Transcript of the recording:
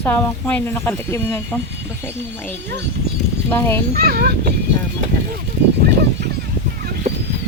Sawang ko ngayon na nakatikim na ito. Basahin mo maigi. Dahil? Para masarap.